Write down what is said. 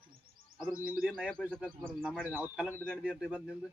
ಅದ್ರ ನಿಮ್ದು ಏನು ನಯ ಪೈಸೆ ಖರ್ಚು ಬರಲ್ಲ. ನಾ ಮಾಡಿ ಅವತ್ತು ಕಲ್ಲಂಗಡಿ ದಂಡಿ ಅಂತ ಬಂದು ನಿಮ್ದು.